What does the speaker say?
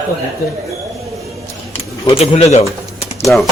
ওটা ফেলে দাও, দাও।